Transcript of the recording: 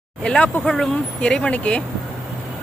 எல்லா புகழும் இறைவனுக்கே.